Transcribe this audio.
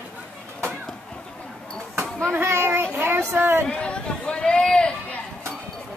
Come on, Harrison.